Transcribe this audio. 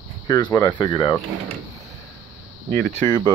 Here's what I figured out. Need a tube